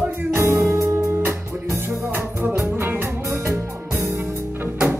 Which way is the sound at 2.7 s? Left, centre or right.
Right.